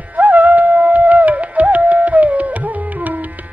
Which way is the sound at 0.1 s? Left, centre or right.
Right.